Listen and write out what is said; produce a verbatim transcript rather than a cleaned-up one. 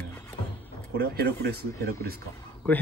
これはヘラクレス、ヘラクレスか。これ。